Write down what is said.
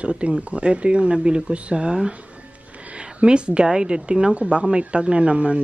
Suotin ko. Ito yung nabili ko sa Missguided. Tingnan ko baka may tag na naman.